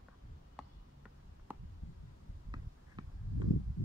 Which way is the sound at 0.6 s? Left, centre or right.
Centre.